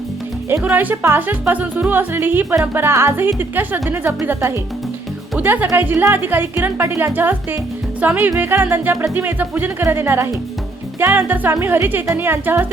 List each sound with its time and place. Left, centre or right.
0.5 s speech: right
5.4 s speech: right